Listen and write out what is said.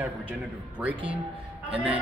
Have regenerative braking, and then